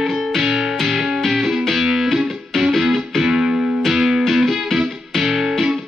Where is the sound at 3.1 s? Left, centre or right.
Centre.